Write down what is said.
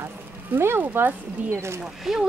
Ми у вас віримо і у